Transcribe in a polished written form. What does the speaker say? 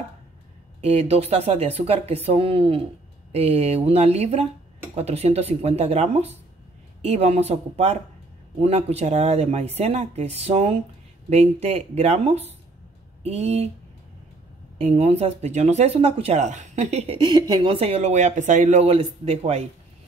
2 tazas de azúcar, que son una libra, 450 gramos. Y vamos a ocupar una cucharada de maicena, que son 20 gramos. Y en onzas, pues yo no sé, es una cucharada. En onza yo lo voy a pesar y luego les dejo ahí.